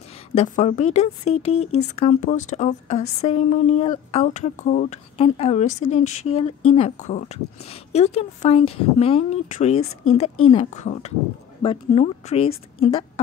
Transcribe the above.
The Forbidden City is composed of a ceremonial outer court and a residential inner court. You can find many trees in the inner court, but no trees in the